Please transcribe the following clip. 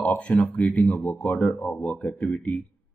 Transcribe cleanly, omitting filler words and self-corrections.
Option of creating a work order or work activity.